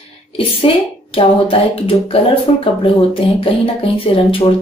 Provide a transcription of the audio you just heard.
इससे क्या होता है कि जो कलरफुल कपड़े होते हैं कहीं ना कहीं से रंग छोड़ते।